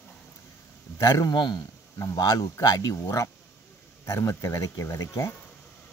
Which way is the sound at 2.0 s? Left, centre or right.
Left.